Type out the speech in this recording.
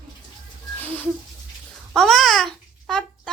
ও মা।